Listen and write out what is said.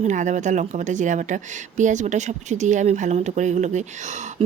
আদা বাটা, লঙ্কা বাটা, জিরা বাটা, পেঁয়াজ বাটা সব কিছু দিয়ে আমি ভালো মতো করে এগুলোকে।